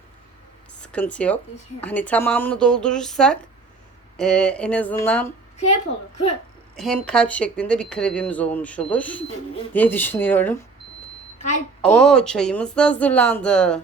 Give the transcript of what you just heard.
Sıkıntı yok. Hani tamamını doldurursak en azından Krep olur. Krep. Hem kalp şeklinde bir krebimiz olmuş olur diye düşünüyorum. Kalp. Oo, çayımız da hazırlandı.